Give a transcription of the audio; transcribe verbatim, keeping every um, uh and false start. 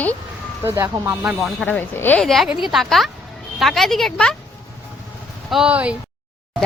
তো দেখো মাম্মার মন খারাপ হয়েছে। এই দেখ, এদিকে তাকা, তাকা এদিকে একবার। ওই।